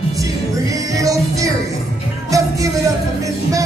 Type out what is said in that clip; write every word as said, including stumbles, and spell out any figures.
She real serious. Let's give it up for Miss.